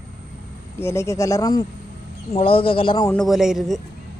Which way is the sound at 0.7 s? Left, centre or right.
Centre.